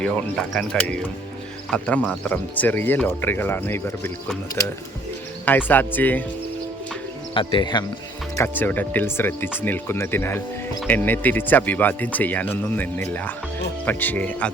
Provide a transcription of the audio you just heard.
ഉണ്ടാക്കാൻ കഴിയും. അത്രമാത്രം ചെറിയ ലോട്ടറികളാണ് ഇവർ വിൽക്കുന്നത്. ഹായ് സാബ്ജി. അദ്ദേഹം കച്ചവടത്തിൽ ശ്രദ്ധിച്ച് നിൽക്കുന്നതിനാൽ എന്നെ തിരിച്ച് അഭിവാദ്യം ചെയ്യാനൊന്നും നിന്നില്ല. പക്ഷേ.